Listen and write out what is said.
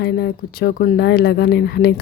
ఆయన కూర్చోకుండా ఇలాగా నేను.